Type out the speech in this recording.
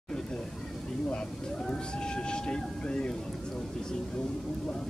In der Ding lebt, der russischen Steppe und so, die sind unglaublich.